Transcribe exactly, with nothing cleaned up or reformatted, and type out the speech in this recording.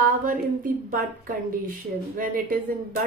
Flower in the bud condition. When it is in bud.